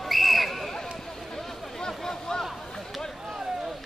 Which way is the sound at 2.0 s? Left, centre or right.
Left.